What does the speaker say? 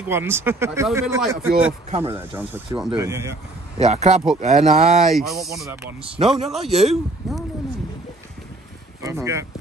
Ones. Right, can I have a bit of light off your camera there, John, so I can see what I'm doing? Yeah. Yeah, crab hook there, nice. I want one of them ones. No, not you. No, no, no. Don't forget.